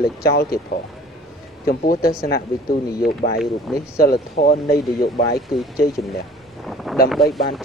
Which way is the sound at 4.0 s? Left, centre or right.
Left.